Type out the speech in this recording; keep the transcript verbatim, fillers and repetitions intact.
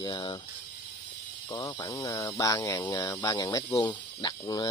Có khoảng ba ngàn ba ngàn mét vuông đặt.